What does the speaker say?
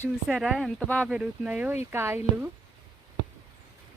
చూసారా ఎంత బాగా పెరుగుతున్నాయో ఈ కాయలు.